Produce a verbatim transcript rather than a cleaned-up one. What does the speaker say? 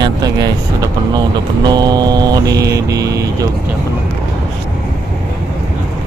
Ternyata guys, udah penuh, udah penuh nih di Jogja penuh.